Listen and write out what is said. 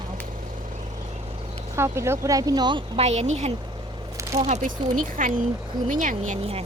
เข้าไปเลิกบ่ได้พี่น้อง ใบอันนี้หัน พอเฮาไปซูนี่คันคือแม่นหยังเนี่ย นี่หัน